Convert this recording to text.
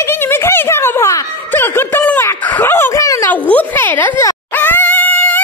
给你们看一看好不好？这个灯笼啊，可好看了呢，五彩的是。哎。